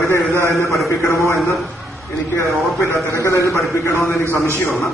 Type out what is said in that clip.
എഴുതുക എന്ന് പഠിപ്പിക്കണമോ എന്ന് എനിക്ക് ഉറപ്പില്ല. തിരക്കഥ എഴുതി പഠിപ്പിക്കണമോ എന്ന് എനിക്ക് സംശയമാണ്.